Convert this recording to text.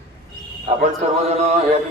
आपण सर्वजण या.